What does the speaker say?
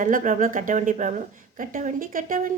நல்ல ப்ராப்ளம், கட்ட வண்டி ப்ராப்ளம். கட்ட வண்டி, கட்ட வண்டி.